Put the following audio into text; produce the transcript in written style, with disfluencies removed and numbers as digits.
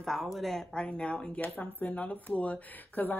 All of that right now. And yes, I'm sitting on the floor because I